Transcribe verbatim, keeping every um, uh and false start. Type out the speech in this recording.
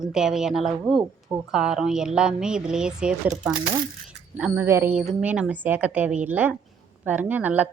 தேவையான அளவு உப்பு, காரம் எல்லாமே இதிலையே சேர்த்துருப்பாங்க. நம்ம வேறு எதுவுமே நம்ம சேர்க்க தேவையில்லை. பாருங்கள், நல்லா.